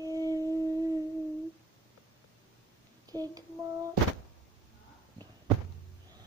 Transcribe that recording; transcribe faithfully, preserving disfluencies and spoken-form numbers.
Okay, come on.